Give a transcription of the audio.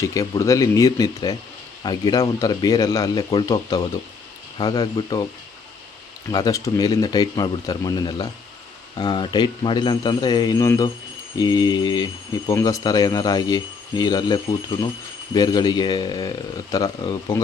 ಬುಡದಲ್ಲಿ ನೀರು ನಿಂತರೆ ಆ ಗಿಡ ಒಂಥರ ಬೇರೆಲ್ಲ ಅಲ್ಲೇ ಕೊಳ್ತೋಗ್ತಾವದು. ಹಾಗಾಗಿಬಿಟ್ಟು ಆದಷ್ಟು ಮೇಲಿಂದ ಟೈಟ್ ಮಾಡಿಬಿಡ್ತಾರೆ ಮಣ್ಣನ್ನೆಲ್ಲ. ಟೈಟ್ ಮಾಡಿಲ್ಲ ಅಂತಂದರೆ ಇನ್ನೊಂದು ಈ ಈ ಪೊಂಗಸ್ ಥರ ಏನಾರು ಆಗಿ ನೀರು ಅಲ್ಲೇ ಕೂತ್ರೂ ಬೇರುಗಳಿಗೆ ಥರ.